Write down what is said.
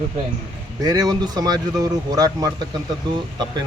ಬೇರೆ ಒಂದು ಸಮಾಜದವರು ಹೋರಾಟ ಮಾಡ್ತಕ್ಕಂಥದ್ದು ತಪ್ಪೇನು.